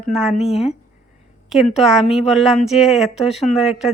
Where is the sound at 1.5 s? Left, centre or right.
Centre.